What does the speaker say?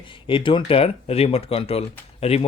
এই ড্রোনটার remote control. Remote.